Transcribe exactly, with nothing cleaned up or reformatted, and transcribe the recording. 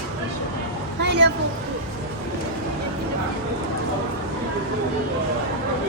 Pineapple.